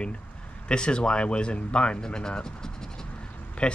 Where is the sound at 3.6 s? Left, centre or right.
Left.